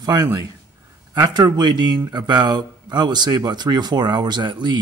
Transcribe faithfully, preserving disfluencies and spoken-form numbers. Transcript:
Finally, after waiting about, I would say about three or four hours at least,